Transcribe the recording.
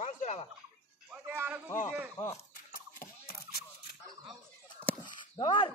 ধর।